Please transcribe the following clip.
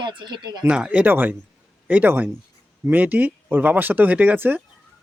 না, এটা হয়নি, এইটা হয়নি। মেয়েটি ওর বাবার সাথেও হেঁটে গেছে।